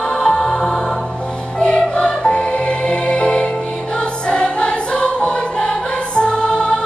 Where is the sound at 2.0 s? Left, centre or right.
Left.